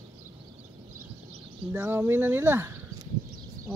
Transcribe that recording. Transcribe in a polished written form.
Ang dami na nila.